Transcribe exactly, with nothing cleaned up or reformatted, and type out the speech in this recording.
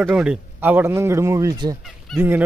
കൂടി അവിടെ നിന്ന് ഇങ്ങോട്ട് മൂവിച്ച് ഇതിങ്ങനെ.